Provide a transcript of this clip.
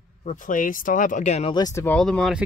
replaced. I'll have, again, a list of all the modifications.